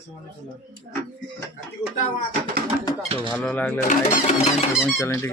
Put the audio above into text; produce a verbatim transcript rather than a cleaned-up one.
তো ভালো লাগলে লাইক, কমেন্ট এবং চ্যানেলটিকে।